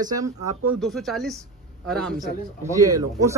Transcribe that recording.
GSM आपको 240 आराम से। ये लो। और।